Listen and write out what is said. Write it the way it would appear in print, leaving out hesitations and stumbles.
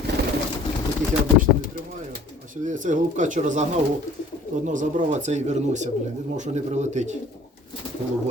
Таких я обычно не тримаю. А сюди цей голубка вчора загнав, одного забрав, а цей вернувся, блін. Я думав, що не прилетить голубок.